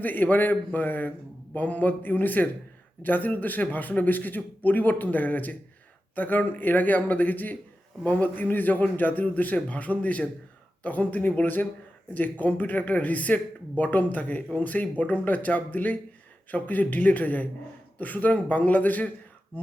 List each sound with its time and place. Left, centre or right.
0.0 s a man's voice: left